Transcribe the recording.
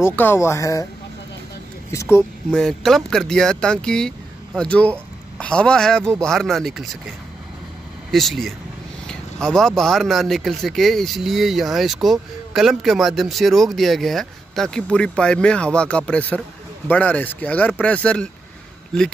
रोका हुआ है, इसको क्लम्प कर दिया है ताकि जो हवा है वो बाहर ना निकल सके। इसलिए हवा बाहर ना निकल सके, इसलिए यहाँ इसको क्लम्प के माध्यम से रोक दिया गया है ताकि पूरी पाइप में हवा का प्रेशर बना रह सके। अगर प्रेशर लीक।